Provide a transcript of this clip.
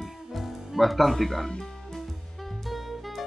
Bastante carne.